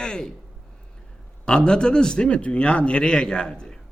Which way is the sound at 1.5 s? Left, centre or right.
Centre.